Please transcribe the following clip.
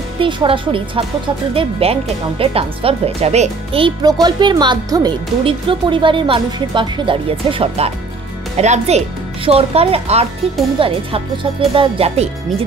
সরাসরি ছাত্রছাত্রীদের ব্যাংক অ্যাকাউন্টে ট্রান্সফার হয়ে যাবে। এই প্রকল্পের মাধ্যমে দরিদ্র পরিবারের মানুষের পাশে দাঁড়িয়েছে সরকার। রাজ্যে সরকারের আর্থিক অনুদানে ছাত্রছাত্রীরা যাতে নিজেদের